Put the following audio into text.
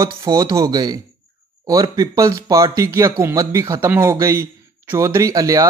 फौत हो गए और पीपल्स पार्टी की हुकूमत भी ख़त्म हो गई। चौधरी इलियास।